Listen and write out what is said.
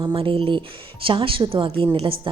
ಮನೆಯಲ್ಲಿ ಶಾಶ್ವತವಾಗಿ ನೆಲೆಸ್ತಾರೆ.